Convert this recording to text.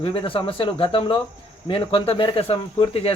వివిధ సమస్యలు గతంలో నేను కొంతమేరకు పూర్తి చేశాను.